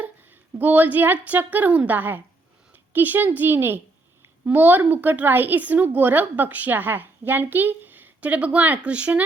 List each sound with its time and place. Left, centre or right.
0.0 s a woman's voice: right
2.7 s a sound: right
3.3 s a child's voice: right